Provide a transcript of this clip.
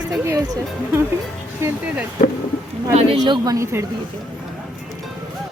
কি হয়েছে? ফেলতে যাচ্ছি। কাজের লোক বানিয়ে ছেড়ে দিয়েছে।